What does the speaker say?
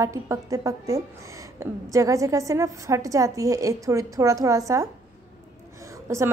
बाटी पकते पकते जगह जगह से ना फट जाती है, एक थोड़ा थोड़ा सा। तो समझ।